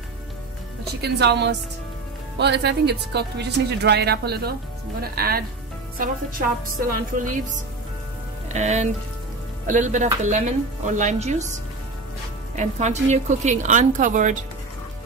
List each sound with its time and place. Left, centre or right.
1.0 s a woman's voice: right